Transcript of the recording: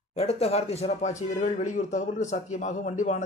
எடுத்த காரியத்தை சிறப்பாக செய்வீர்கள். வெளியூர் தகவல்கள் சாத்தியமாகும். வண்டி வாகன.